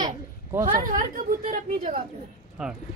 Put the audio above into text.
कौन सा? हर कबूतर अपनी जगह पे। हाँ।